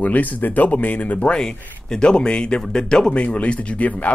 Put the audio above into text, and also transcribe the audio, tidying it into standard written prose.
Releases the dopamine in the brain, and the dopamine release that you get from